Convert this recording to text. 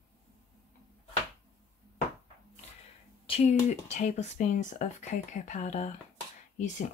2 tablespoons of cocoa powder, using